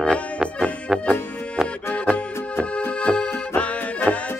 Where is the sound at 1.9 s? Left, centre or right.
Centre.